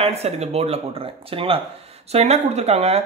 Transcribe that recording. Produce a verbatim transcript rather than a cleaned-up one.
Answer இந்த போர்டில் போட்டுறேன், சரிங்களா? ஸோ என்ன கொடுத்துருக்காங்க?